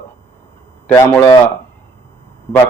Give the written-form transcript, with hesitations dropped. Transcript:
त्यामुळं.